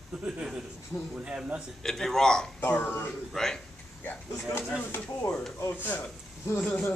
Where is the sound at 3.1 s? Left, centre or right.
Centre.